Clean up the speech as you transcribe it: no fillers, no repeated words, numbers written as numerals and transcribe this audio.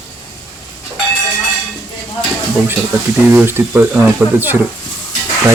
बघू शकता किती व्यवस्थित पद्धतशीर.